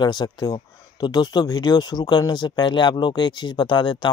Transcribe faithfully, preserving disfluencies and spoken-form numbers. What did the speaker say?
कर सकते हो। तो दोस्तों वीडियो शुरू करने से पहले आप लोगों को एक चीज़ बता देता हूँ।